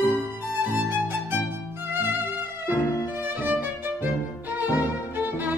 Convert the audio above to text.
(no speech)